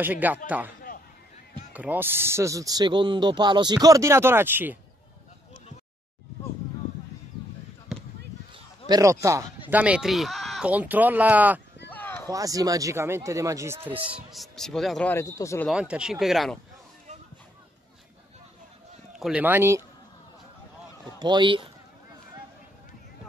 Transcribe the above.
C'è Gatta, cross sul secondo palo, si coordina Tonacci. Perrotta da metri, controlla quasi magicamente De Magistris, si poteva trovare tutto solo davanti a Cinquegrano con le mani e poi.